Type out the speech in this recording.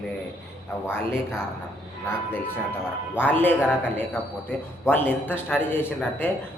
వాళ్ళే కారణం నాకు తెలిసినంత వరకు. వాళ్ళే కనుక లేకపోతే వాళ్ళు ఎంత స్టడీ చేసిండ్రంటే.